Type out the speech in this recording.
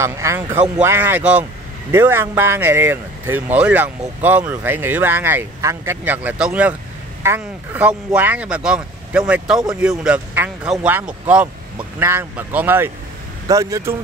Ăn không quá 2 con. Nếu ăn 3 ngày liền thì mỗi lần một con rồi phải nghỉ 3 ngày. Ăn cách nhật là tốt nhất. Ăn không quá nha bà con, chứ không phải tốt bao nhiêu cũng được. Ăn không quá một con mực nang bà con ơi. Kênh của chúng.